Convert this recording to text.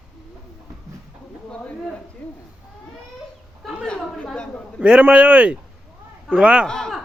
வீரமாயோய், இங்க வா.